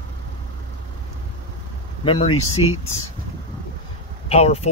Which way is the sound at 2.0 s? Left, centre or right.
Centre.